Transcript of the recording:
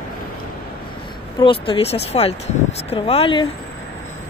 Просто весь асфальт вскрывали.